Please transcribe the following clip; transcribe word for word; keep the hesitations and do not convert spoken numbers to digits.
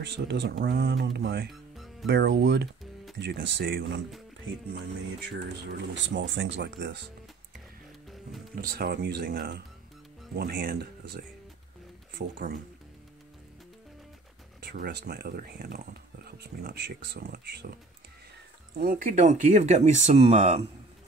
So it doesn't run onto my barrel wood. As you can see, when I'm painting my miniatures or little small things like this, notice how I'm using uh, one hand as a fulcrum to rest my other hand on. That helps me not shake so much. So, okie dokie, I've got me some uh,